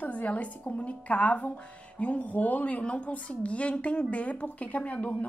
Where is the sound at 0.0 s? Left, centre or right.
Left.